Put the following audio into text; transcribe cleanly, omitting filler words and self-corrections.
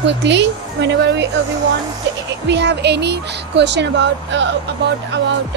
Quickly whenever we have any question about.